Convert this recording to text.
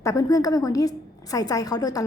แต่เพื่อนๆก็เป็นคนที่ใส่ใจเขาโดยตลอด